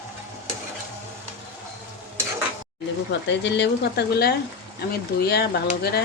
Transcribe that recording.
লেবু পাতা, এই যে লেবু পাতাগুলা আমি ধুইয়া ভালো করে।